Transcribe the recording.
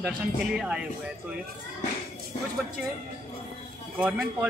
दर्शन के लिए आए हुए हैं। तो कुछ बच्चे गवर्नमेंट।